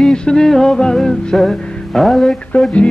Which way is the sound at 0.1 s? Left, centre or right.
Centre.